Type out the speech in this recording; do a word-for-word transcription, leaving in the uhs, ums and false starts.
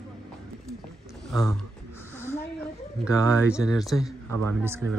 अँ guys, यहाँनिर चाहिँ अब हामी निस्किने बेला।